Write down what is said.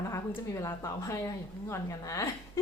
นะคะเพิ่งจะมีเวลาตอบให้นะอย่าเพิ่งงอนกันนะ